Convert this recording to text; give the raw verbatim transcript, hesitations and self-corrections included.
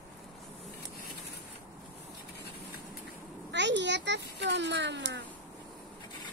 А это что, мама?